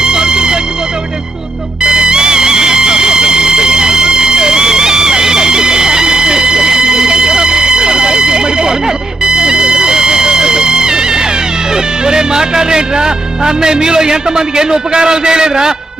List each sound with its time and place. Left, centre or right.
0.0 s vehicle: right
1.8 s music: right